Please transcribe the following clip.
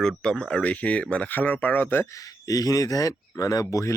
ৰ'দ পাম। আৰু এইখিনি মানে খালৰ পাৰতে এইখিনি ঠাইত মানে বহিলে।